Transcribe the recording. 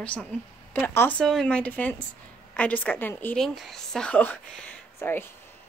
Or something. But also in my defense, I just got done eating, so sorry.